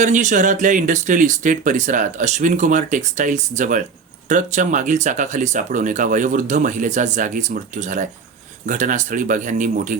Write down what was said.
इचलकरंजी शहरातल्या industrial estate परिसरात Ashwin Kumar textiles जवळ ट्रकच्या मागील चाकाखाली सापडून एका वयोवृद्ध महिलेचा जागीच मृत्यू झालाय. घटनास्थळी बघ्यांनी मोठी